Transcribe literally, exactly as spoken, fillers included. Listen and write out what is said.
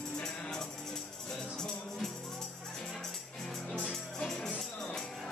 Now, let's hope. Let's hope for some.